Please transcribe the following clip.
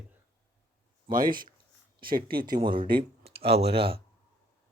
ಮಹೇಶ್ ಶೆಟ್ಟಿ ತಿಮರೋಡಿ ಅವರ.